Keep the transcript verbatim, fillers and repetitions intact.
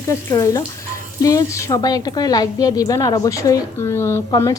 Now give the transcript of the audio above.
Request রইল, please সবাই একটা করে লাইক দিয়ে দিবেন আর অবশ্যই কমেন্টস।